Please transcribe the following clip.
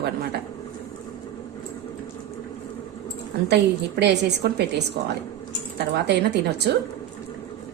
అనమాట. అంతా ఇప్పుడే వేసేసుకొని పెట్టేసుకోవాలి, తర్వాత అయినా తినొచ్చు.